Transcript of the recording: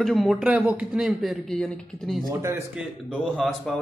जो मोटर है वो कितने एम्पेयर की, यानी कि कितनी मोटर इसके 2 हॉर्स पावर।